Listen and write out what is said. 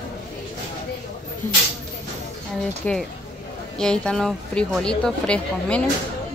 Así es que, y ahí están los frijolitos frescos, miren.